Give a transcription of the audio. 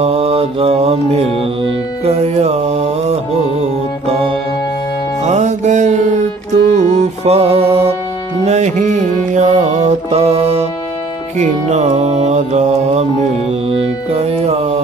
मिल गया होता। अगर तूफान नहीं आता, किनारा मिल गया।